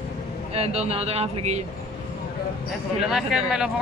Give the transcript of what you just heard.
En donde no tenga flequillo. El problema es que me lo pongo.